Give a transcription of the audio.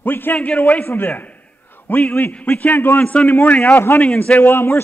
We can't get away from that. We can't go on Sunday morning out hunting and say, well, I'm worshiping.